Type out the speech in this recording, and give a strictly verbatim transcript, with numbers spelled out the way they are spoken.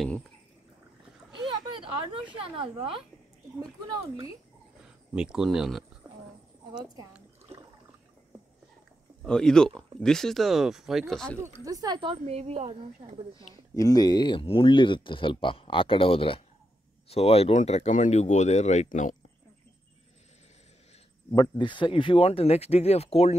ಏ ಅಪ್ಪ, ಇದು ಆರ್ನೋಶಿಯಾನ ಅಲ್ವಾ? ಇದು ಮಿಕುನಾ ಓನ್ಲಿ. ಮಿಕ್ಕುನ್ಯಾನ. I got scammed. ಇದು, this is the ficus. ಅದು this I thought maybe Arnoldiana, but it's not. ಇಲ್ಲಿ ಮುಳ್ಳಿರುತ್ತೆ ಸ್ವಲ್ಪ ಆ ಕಡೆ ಹೋದರೆ, so I don't recommend you go there right now. But this, if you want next degree of cold.